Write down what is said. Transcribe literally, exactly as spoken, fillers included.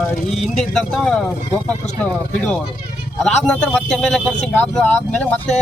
ಈ ಹಿಂದೆ ಇದ್ದಂಥ ಗೋಪಾಲಕೃಷ್ಣ ಪಿ ಡಿ ಅವರು. ಅದಾದ ನಂತರ ಮತ್ತೆ M L A ಕರ್ಸಿಂಗ್ ಆದ ಆದ್ಮೇಲೆ ಮತ್ತೆ.